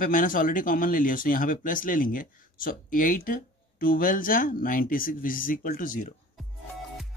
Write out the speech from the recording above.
Minus already common ले लिया, सो यहाँ पे प्लस ले लेंगे। सो 8 12 जा 96 which is equal to 0।